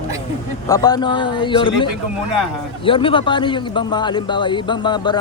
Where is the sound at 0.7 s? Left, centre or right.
Centre.